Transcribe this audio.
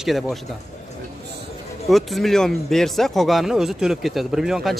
Kerak boshidan. 30 million bersa, qolganini o'zi to'lab ketadi. 1 million qancha?